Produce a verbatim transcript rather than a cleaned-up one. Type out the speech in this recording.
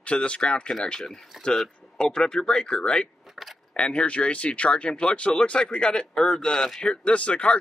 to this ground connection to open up your breaker, right? And here's your A C charging plug. So it looks like we got it, or the, here, this is the car.